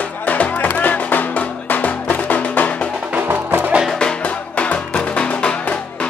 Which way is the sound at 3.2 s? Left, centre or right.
Right.